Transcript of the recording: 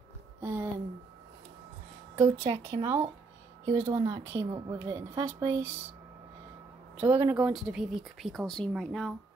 Go check him out. He was the one that came up with it in the first place. So we're going to go into the PvP Colosseum right now.